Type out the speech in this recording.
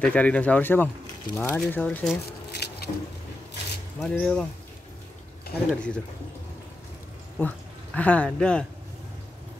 Kita cari dinosaurusnya, Bang. Gimana dinosaurusnya ya? Mana dia, Bang? Ada nggak di situ? Wah, ada.